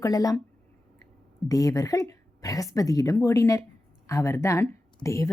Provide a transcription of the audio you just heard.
கொள்ளலாம். தேவர்கள் பிரகஸ்பதியிடம் ஓடினர். அவர்தான்.